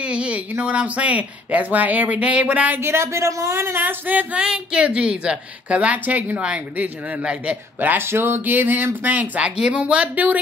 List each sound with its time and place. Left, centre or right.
0.0 s a sound: right
0.5 s speech: right
2.8 s speech: right
3.8 s speech: right
4.4 s a woman's voice: right
8.0 s speech: right
8.5 s speech: right
9.6 s a woman's voice: right